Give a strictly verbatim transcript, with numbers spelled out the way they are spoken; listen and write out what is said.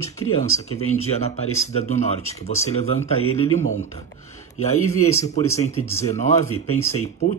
De criança que vendia na Aparecida do Norte, que você levanta ele, ele monta. E aí vi esse por cento e dezenove, pensei, putz,